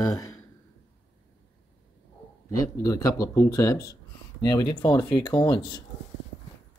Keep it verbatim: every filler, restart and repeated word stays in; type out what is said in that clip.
Uh, yep, we've got a couple of pull tabs. Now we did find a few coins.